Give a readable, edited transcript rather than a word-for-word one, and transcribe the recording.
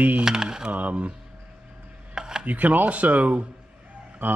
You can also